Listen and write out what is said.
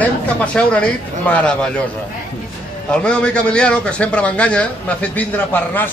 Que passeu una nit meravellosa. El meu amic Emiliano, que sempre m'enganya, m'ha fet vindre per anar.